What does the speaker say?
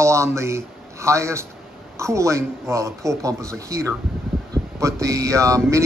On the highest cooling, well, the pool pump is a heater, but the mini